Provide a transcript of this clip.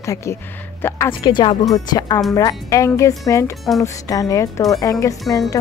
থাকি। তো আজকে যাব হচ্ছে আমরা এঙ্গেজমেন্ট অনুষ্ঠানে। তো এঙ্গেজমেন্টটা